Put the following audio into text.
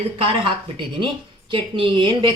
ಇದು ಖಾರ ಹಾಕ್ಬಿಟ್ಟಿದ್ದೀನಿ. ಚಟ್ನಿ ಏನು ಬೇಕು.